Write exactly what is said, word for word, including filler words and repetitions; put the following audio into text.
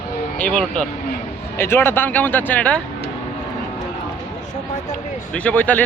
এই বলদটার, এই জোড়াটার দাম কেমন চাচ্ছেন এটা? দুইশো পঁয়তাল্লিশ।